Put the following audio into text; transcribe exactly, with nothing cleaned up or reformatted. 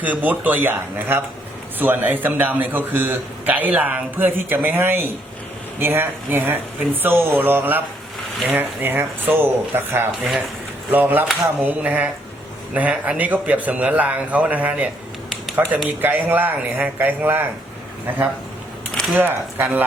คือบูธตัวอย่างนะครับ ส่วนไอ้ดำๆเนี่ยก็คือไกด์รางเพื่อที่จะไม่ให้ นี่ฮะนี่ฮะเป็นโซ่รองรับนะฮะนี่ฮะโซ่ตะขาบนี่ฮะรองรับผ้ามุ้งนะฮะ นะฮะอันนี้ก็เปรียบเสมือนรางเขานะฮะเนี่ย เขาจะมีไกด์ข้างล่างเนี่ยฮะไกด์ข้างล่างนะครับ เพื่อการ